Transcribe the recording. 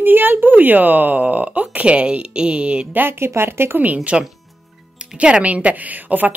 Al buio! Ok, e da che parte comincio? Chiaramente ho fatto